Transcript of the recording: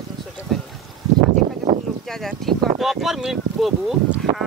सोचत तनी। देखा जा तू लोग जा जा ठीक कर। पेपरमिंट बाबू। हाँ।